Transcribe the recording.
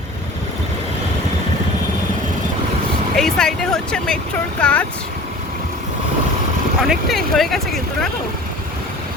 এই সাইডে হচ্ছে মেট্রোর কাজ, অনেকটাই হয়ে গেছে কিন্তু না গো।